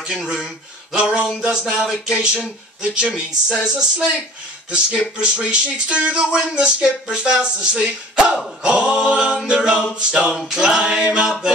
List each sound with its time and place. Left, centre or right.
0.0 s speech: centre